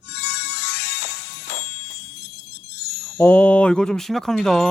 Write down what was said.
이거 좀 심각합니다.